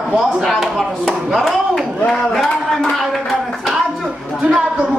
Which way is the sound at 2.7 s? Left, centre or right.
Centre.